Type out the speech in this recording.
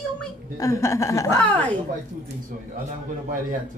Me? Why? I'll buy two things for you, and I'm gonna buy the hat too.